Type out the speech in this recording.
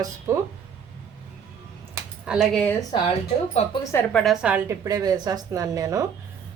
పసుపు, అలాగే సాల్ట్, పప్పుకు సరిపడా సాల్ట్ ఇప్పుడే వేసేస్తున్నాను నేను.